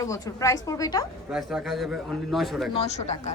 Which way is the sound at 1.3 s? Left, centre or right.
Centre.